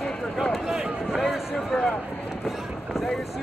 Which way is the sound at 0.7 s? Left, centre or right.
Centre.